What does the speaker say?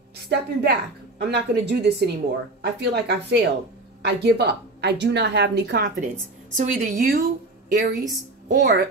Stepping back. I'm not going to do this anymore. I feel like I failed. I give up. I do not have any confidence. So either you, Aries, or